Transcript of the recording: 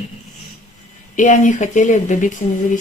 И они хотели добиться независимости.